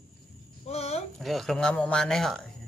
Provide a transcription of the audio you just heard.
Gak gelem ngamuk maneh kok.